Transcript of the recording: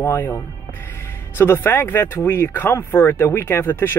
While. So the fact that we comfort a week after Tisha